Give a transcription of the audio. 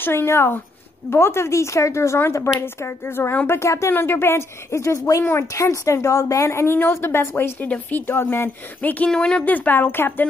Actually, no. Both of these characters aren't the brightest characters around, but Captain Underpants is just way more intense than Dogman, and he knows the best ways to defeat Dogman, making the winner of this battle Captain